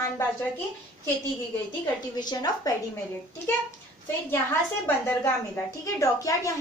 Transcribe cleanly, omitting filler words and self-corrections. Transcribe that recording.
बाजरा की खेती की गई थी, cultivation of paddy millet, ठीक है। फिर यहाँ से बंदरगाह मिला, ठीक है, डॉकयार्ड।